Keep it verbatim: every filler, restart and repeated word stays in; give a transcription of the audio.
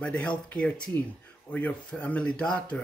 By the healthcare team or your family doctor.